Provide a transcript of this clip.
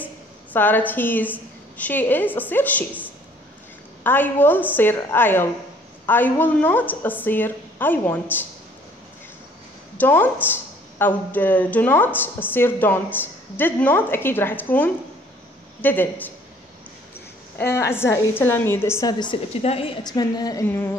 صارت he's، she is تصير she's، I will تصير I'll، I will not تصير I won't، don't أو do not تصير don't، did not أكيد راح تكون didn't. أعزائي تلاميذ السادس الابتدائي، أتمنى أنه.